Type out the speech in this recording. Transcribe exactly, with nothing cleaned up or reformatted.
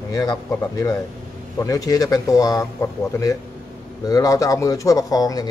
อย่างนี้นะครับกดแบบนี้เลยส่วนนิ้วชี้จะเป็นตัวกดหัวตัวนี้ หรือเราจะเอามือช่วยประคองอย่าง